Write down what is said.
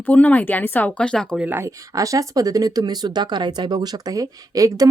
पूर्ण माहिती आणि सावकाश दाखवलेला आहे. अशाच पद्धतीने तुम्ही सुद्धा करायचं आहे. बघू शकता, हे एकदम.